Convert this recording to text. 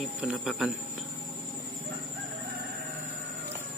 Penampakan.